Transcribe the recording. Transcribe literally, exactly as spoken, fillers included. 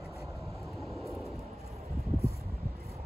(no speech)